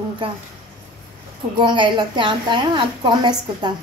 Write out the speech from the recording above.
तुमकां फुगोंक आयलो तें आतां आतां कोमेस करता.